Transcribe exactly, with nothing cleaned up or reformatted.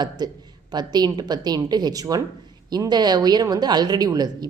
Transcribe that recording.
பத்து. பத்து இன்ட்டு பத்து into H one. இந்த உயரம் வந்து ஆல்ரெடி உள்ளது.